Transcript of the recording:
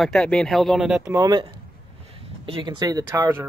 Like that being held on it at the moment. As you can see, the tires are